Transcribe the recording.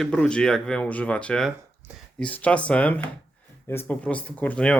Brudzi, jak wy ją używacie. I z czasem jest po prostu, kurde, nie.